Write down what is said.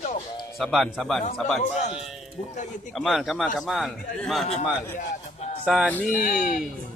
Saban, Saban, Saban. Kamal, Kamal, Kamal. Kamal, Kamal. Sani.